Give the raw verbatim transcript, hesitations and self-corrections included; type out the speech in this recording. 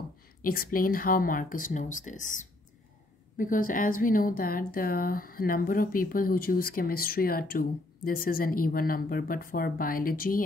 Explain how Marcus knows this. Because as we know that the number of people who choose chemistry are two. This is an even number, but for biology